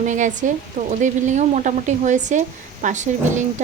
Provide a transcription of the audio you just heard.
গেছে। তো ওদের বিল্ডিংয়েও মোটামুটি হয়েছে, পাশের বিল্ডিংটা।